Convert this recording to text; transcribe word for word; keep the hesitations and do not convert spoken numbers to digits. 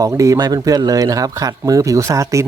ของดีมาให้เพื่อนๆเลยนะครับ ขัดมือผิวซาติน